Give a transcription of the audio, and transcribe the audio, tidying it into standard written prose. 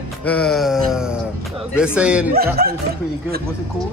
They're saying that place is pretty good. What's it called?